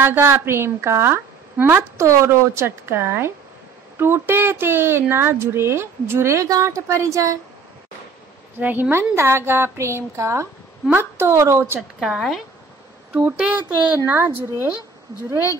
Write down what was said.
धागा प्रेम का मत तोड़ो चटकाए, टूटे ते ना जुरे जुरे गांठ पड़ जाए। रहीमन धागा प्रेम का मत तोड़ो चटकाए, टूटे ते ना जुरे जुरे।